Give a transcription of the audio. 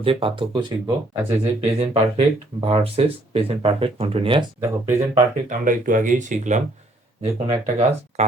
মধ্যে পার্থক্য শিখবো। আছে যে present perfect versus present perfect continuous. দেখো, প্রেজেন্ট পারফেক্ট আমরা একটু আগেই শিখলাম যে কোনো একটা কাজ।